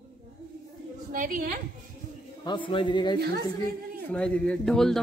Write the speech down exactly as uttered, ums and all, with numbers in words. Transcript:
सुनाई दी है? हाँ सुनाई दे रही है गाइस, हल्की हल्की सुनाई दे रही है। ढोल।